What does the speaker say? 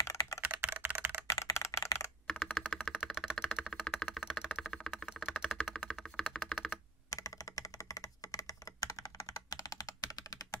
(no speech)